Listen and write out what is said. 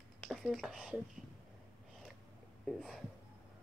I think I should move.